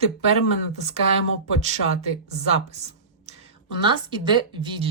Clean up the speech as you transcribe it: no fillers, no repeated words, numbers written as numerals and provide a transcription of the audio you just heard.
Тепер ми натискаємо "Почати запис". У нас іде відлік.